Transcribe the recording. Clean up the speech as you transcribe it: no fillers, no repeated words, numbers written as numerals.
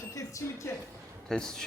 Tescil 2. Tescil.